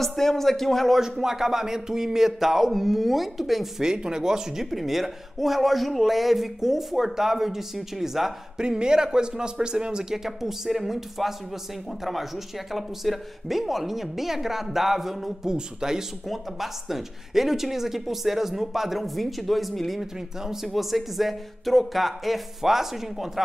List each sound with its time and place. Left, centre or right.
0.0 s speech: centre
0.9 s speech: centre
3.8 s a man's voice: centre
8.6 s speech: right
10.1 s a man's voice: centre